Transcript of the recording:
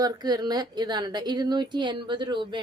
Work വരുന്ന ഇതാണ് കേട്ടോ. 280 രൂപ.